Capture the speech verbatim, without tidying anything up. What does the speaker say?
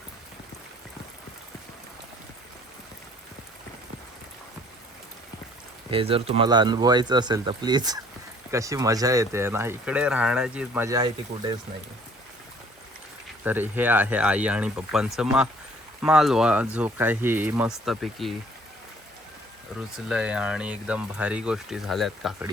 हे जर तुम्हाला अनुभवायचं असेल तर प्लीज, कशी मजा येते ना इकडे राहण्याची मजा आहे ती कुठेच नाही. तर हे आहे आई आणि पप्पांचं मा मालवा, जो काही मस्तपैकी रुचलंय आणि एकदम भारी गोष्टी झाल्यात काकडी.